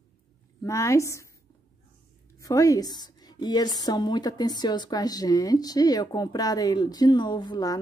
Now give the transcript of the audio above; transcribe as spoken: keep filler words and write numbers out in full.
Mas foi isso. E eles são muito atenciosos com a gente. Eu comprarei de novo lá.